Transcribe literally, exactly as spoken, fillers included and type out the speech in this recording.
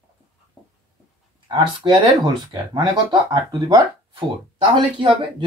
আর স্কোয়ারের whole square মানে কত? R to the power four. তাহলে কি হবে?